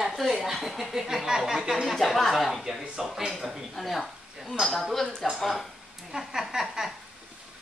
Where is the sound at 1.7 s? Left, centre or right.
Centre.